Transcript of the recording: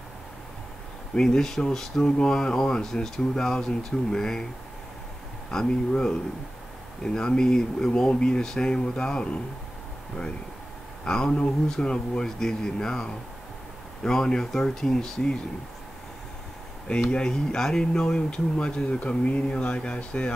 I mean, this show's still going on since 2002, man. I mean, really. And I mean, it won't be the same without him, right? I don't know who's gonna voice Digit now. They're on their 13th season. And yeah, I didn't know him too much as a comedian, like I said.